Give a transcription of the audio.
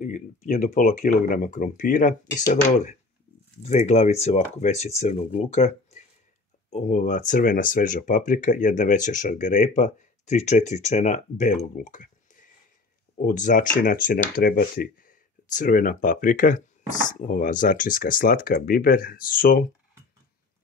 Jedno pola kilograma krompira i sad ovde dve glavice ovako veće crnog luka, ova crvena sveža paprika, jedna veća šargarepa, 3-4 čena belog luka. Od začina će nam trebati crvena paprika, ova začinska slatka, biber, so.